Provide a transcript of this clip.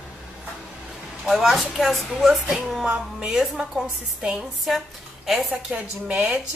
Ó, eu acho que as duas têm uma mesma consistência. Essa aqui é de média.